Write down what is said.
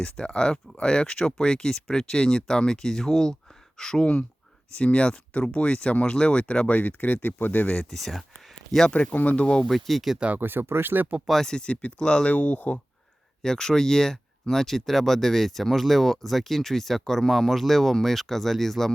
А якщо по якійсь причині там якийсь гул, шум, сім'я турбується, можливо, й треба й відкрити подивитися. Я б рекомендував би тільки так. Ось пройшли по пасіці, підклали ухо. Якщо є, значить, треба дивитися. Можливо, закінчується корма, можливо, мишка залізла.